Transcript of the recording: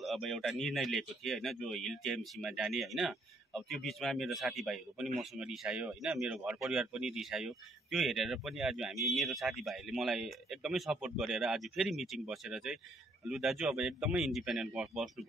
अब एउटा निर्णय लिएको थिएँ होइन, जो हिल टिएमसीमा जाने होइन। अब त्यो बिचमा मेरो साथीभाइहरू पनि मसँग रिसायो होइन, मेरो घर परिवार पनि रिसायो। त्यो हेरेर पनि आज हामी मेरो साथीभाइहरूले मलाई एकदमै सपोर्ट गरेर आज फेरि मिटिङ बसेर चाहिँ लु दाजु अब एकदमै इन्डिपेन्डेन्ट बस्नु।